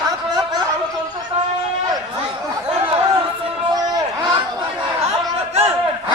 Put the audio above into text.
ভালো চলতেছে।